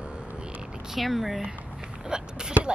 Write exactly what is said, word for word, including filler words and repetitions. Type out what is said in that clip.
Yeah, the camera. I'm about to put it like.